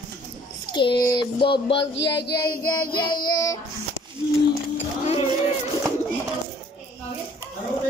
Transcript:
Skip, bob, yeah.